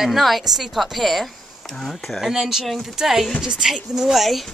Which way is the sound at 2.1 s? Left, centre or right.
Centre.